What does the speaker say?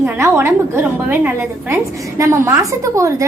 உடம்புக்கு ரொம்பவே நல்லது ஃப்ரெண்ட்ஸ். நம்ம மாதத்துக்கு ஒரு தடவை.